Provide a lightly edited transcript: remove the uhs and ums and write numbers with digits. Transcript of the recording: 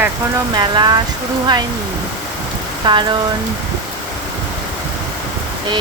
এখনো মেলা শুরু হয়নি, কারণ।